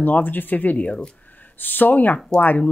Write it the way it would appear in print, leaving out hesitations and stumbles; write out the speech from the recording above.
9 de fevereiro. Sol em Aquário no